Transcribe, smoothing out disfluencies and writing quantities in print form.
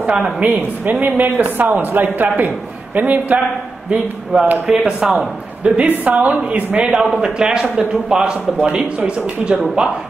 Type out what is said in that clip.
Means when we make the sounds like clapping, when we clap, we create a sound. This sound is made out of the clash of the two parts of the body, so it's a Utuja Rupa.